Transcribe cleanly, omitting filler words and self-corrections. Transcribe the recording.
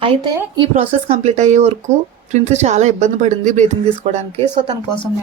అయితే ఈ process complete అయ్యే వరకు ప్రిన్స్ చాలా ఇబ్బంది పడింది బ్రీతింగ్ తీసుకోవడానికి. సో తన కోసం.